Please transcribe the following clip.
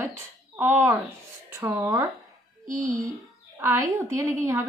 और स्टार, ई आई होती है लेकिन यहाँ।